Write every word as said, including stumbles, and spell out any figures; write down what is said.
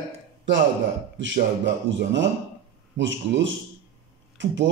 Daha da dışarıda uzanan musculus pubo.